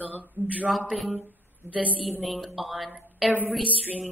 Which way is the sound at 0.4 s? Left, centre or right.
Right.